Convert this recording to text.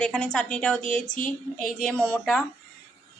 এখানে চাটনিটাও দিয়েছি। এই যে মোমোটা।